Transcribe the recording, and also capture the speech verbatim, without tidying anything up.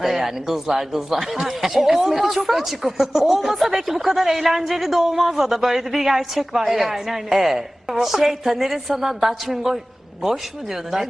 Yani kızlar kızlar. O Kısmeti çok açık. Olmasa belki bu kadar eğlenceli de olmaz da böyle de bir gerçek var yani. Hani. Evet. Şey, Taner'in sana Dutch Go Goş mu diyordu? Ne?